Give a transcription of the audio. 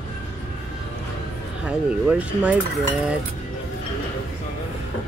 Honey, where's my bread?